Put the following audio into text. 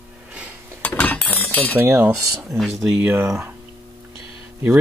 And something else is the